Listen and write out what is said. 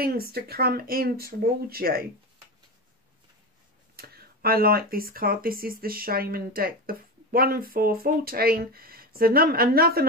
Things to come in towards you. I like this card. This is the Shaman deck, the 1 and 4, 14. So another.